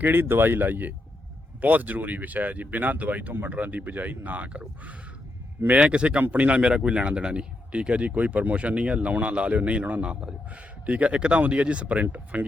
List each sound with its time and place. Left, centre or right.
0.0 s speech: right
5.6 s speech: right